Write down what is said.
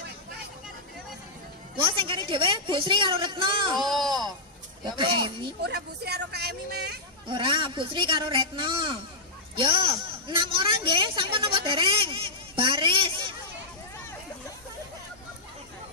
Wah, sing kari dhewe Bu Sri karo Retno. Oh. Kok Kak Emi? Ora Bu Sri karo Kak Emi meh. Ora, Bu Sri karo Retno. Yo, 6 orang nggih, sampun apa dereng? Baris.